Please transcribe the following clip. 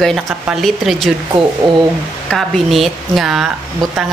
Nakapalit ra jud ko og cabinet nga butang.